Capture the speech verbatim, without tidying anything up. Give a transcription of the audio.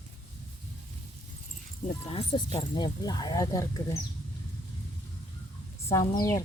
இந்த கிராஸஸ் பாருங்கள், எவ்வளோ அழகாக இருக்குது, செமையாக.